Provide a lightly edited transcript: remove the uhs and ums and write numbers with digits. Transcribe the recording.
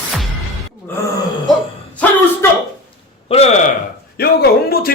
사장님 오셨습니까? 그래, 여기가 홍보팀.